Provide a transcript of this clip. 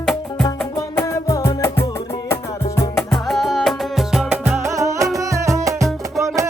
বনে বনে ঘুরি তার সন্ধানে সন্ধানে, বনে।